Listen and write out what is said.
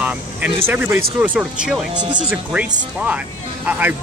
And just everybody's sort of chilling. So this is a great spot. I